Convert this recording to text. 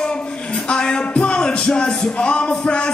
I apologize to all my friends.